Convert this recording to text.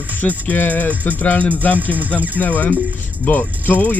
Wszystkie centralnym zamkiem zamknąłem, bo tu